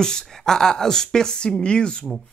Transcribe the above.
Os pessimismo.